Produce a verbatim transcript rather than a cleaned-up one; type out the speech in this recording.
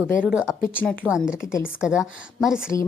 కుబేరుడు అప్పిచ్చినట్లు అందరికీ తెలుసు కదా. మరి శ్రీ.